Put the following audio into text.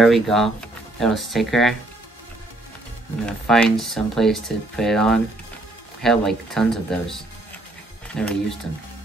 There we go. Little sticker. I'm gonna find some place to put it on. I have like tons of those. Never used them.